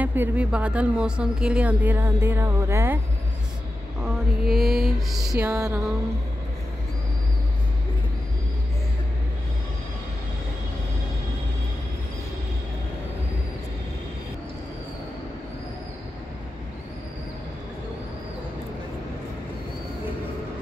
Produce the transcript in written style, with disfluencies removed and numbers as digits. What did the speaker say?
फिर भी बादल मौसम के लिए अंधेरा अंधेरा हो रहा है। और ये सियाराम।